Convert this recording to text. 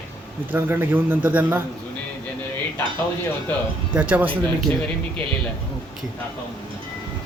मित्रांकडनं घेऊन नंतर त्यांना जुने जे हे टाकाऊ जे होतं ते घरच्या त्याच्यापासून तुम्ही केलं. घरी मी केलेलं आहे. टाकाऊ म्हणून.